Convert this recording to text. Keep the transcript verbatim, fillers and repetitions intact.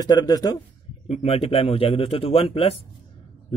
इस तरफ दोस्तों मल्टीप्लाई में हो जाएगा दोस्तों, तो वन प्लस।